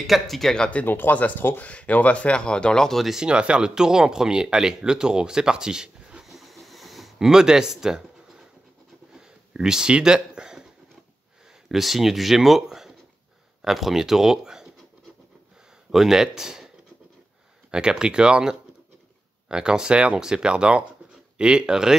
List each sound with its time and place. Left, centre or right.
0.0 s speech: centre
0.8 s speech: left
1.1 s speech: left
3.3 s speech: right
6.2 s hiss: centre
7.2 s speech: centre
9.1 s a sound: centre
9.9 s speech: right
11.7 s speech: centre
15.9 s speech: centre